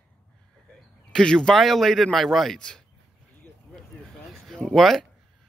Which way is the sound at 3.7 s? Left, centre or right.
Centre.